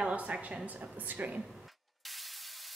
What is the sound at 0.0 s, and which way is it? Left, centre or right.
A woman's voice, right.